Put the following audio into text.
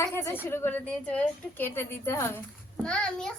খেতে শুরু করে দিয়েছে, একটু কেটে দিতে হবে। মা, আমিও।